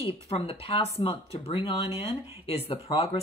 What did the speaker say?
From the past month to bring on in is the progress.